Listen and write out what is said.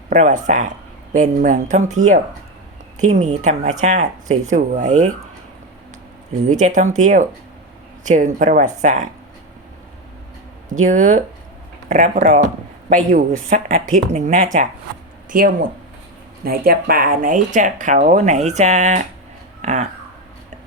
ประวัติศาสตร์ เป็นเมืองท่องเที่ยว ที่มีธรรมชาติสวยๆ หรือจะท่องเที่ยว เชิงประวัติศาสตร์ เยอะ รับรองไปอยู่สักอาทิตย์หนึ่งน่าจะ เที่ยวหมด ไหนจะป่าไหนจะเขาไหนจะ